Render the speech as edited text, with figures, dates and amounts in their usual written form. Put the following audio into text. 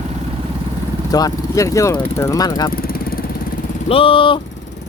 จอดเยี่ยงเที่ยวเติมน้ำมันครับ โล